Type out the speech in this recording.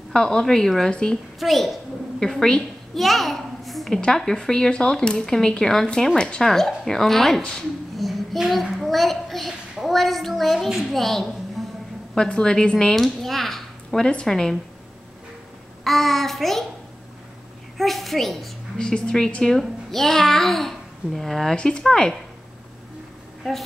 How old are you, Rosie? 3. You're free? Yes. Good job. You're 3 years old and you can make your own sandwich, huh? Yep. Your own lunch. What is Liddy's name? What's Liddy's name? Yeah. What is her name? 3? Her 3. She's 3 too? Yeah. No, she's 5. Her